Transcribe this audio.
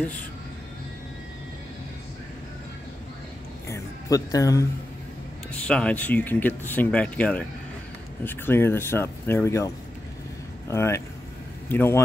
And put them aside so you can get this thing back together. Let's clear this up. There we go. All right. You don't want